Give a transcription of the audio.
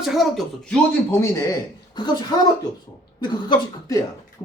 하나밖에 없어. 주어진 범위 내에 그 값이 하나밖에 없어. 근데 그 값이 극대야.